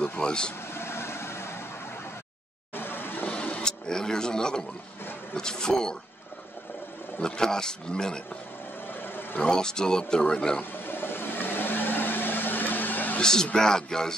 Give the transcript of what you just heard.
The place. And here's another one. It's four in the past minute. They're all still up there right now. This is bad, guys.